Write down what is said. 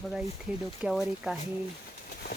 बघा, इथे डोक्यावर एक आहे.